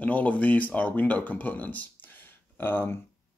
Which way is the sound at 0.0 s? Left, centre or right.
Centre.